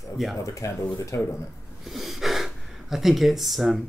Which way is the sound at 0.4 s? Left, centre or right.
Left.